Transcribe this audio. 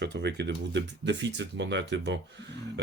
Światowej, kiedy był deficyt monety, bo